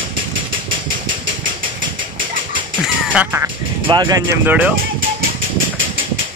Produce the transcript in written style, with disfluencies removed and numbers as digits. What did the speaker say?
વાઘાની જેમ દોડ્યો.